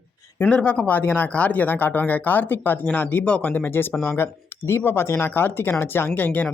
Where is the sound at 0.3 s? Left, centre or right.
Left.